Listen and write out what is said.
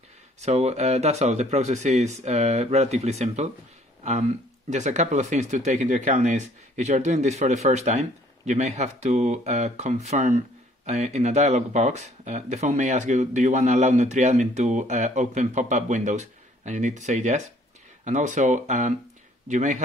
So that's all. The process is relatively simple. Just a couple of things to take into account is, if you're doing this for the first time, you may have to confirm in a dialog box. The phone may ask you, do you want to allow NutriAdmin to open pop-up windows? And you need to say yes. And also, you may